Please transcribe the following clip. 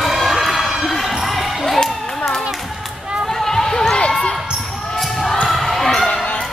叫佢嚟啊嘛，叫佢嚟先。你明唔明啊？